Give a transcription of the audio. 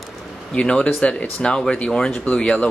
You notice that it's now where the orange, blue, yellow